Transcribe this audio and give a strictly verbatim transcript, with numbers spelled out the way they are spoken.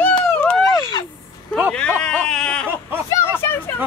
Yeah! Show me, show me, show me.